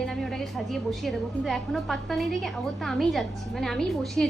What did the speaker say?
আমি ওটাকে সাজিয়ে বসিয়ে দেবো, কিন্তু এখনও পাত্তা নেই দেখে অগত্যা আমিই যাচ্ছি, মানে আমিই বসিয়ে।